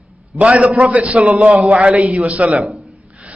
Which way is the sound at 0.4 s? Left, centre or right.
Right.